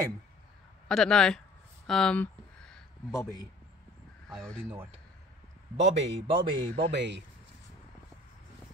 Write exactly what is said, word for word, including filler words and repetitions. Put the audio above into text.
I don't know. Um. Bobby. I already know it. Bobby, Bobby, Bobby.